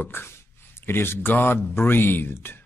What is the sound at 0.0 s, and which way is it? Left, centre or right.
Speech, left.